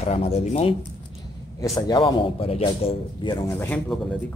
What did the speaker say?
Rama de limón. Esa ya vamos, pero ya ustedes vieron el ejemplo que les di.